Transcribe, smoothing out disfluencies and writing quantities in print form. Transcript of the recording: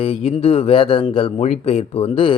இந்து வேதங்கள் மொழிபெயர்ப்பு வந்து.